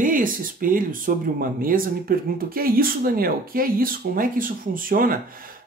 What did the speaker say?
Esse espelho sobre uma mesa me pergunta: o que é isso, Daniel? O que é isso? Como é que isso funciona?